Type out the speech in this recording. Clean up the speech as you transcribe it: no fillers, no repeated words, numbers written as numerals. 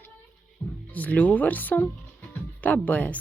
З люверсом та без.